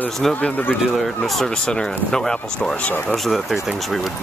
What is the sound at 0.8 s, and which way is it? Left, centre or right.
Speech, centre.